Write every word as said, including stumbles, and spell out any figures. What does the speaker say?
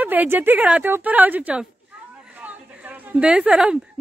बेइज्जती कराते हो, ऊपर आओ चुपचाप, बेशरम।